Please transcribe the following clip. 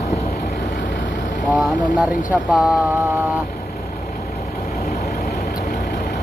Pa ano na rin siya, pa.